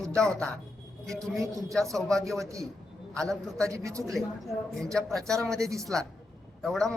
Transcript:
मुद्दा होता की तुम्ही तुमच्या सौभाग्यवती अलंकृताजी बिचुकले यांच्या प्रचारामध्ये दिसलात, एवढा.